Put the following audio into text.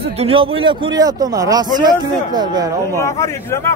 Dunyo bo'ylab ko'ryapman. Rossiya klientlar bari omon. Unaqa reklama.